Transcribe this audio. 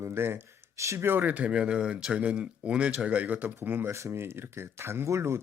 12월이 되면은 저희는 오늘 저희가 읽었던 본문 말씀이 이렇게 단골로